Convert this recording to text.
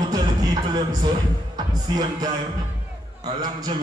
Tell the people them say, same time, a longevity.